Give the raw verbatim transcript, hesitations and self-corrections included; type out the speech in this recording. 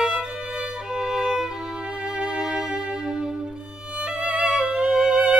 (no speech)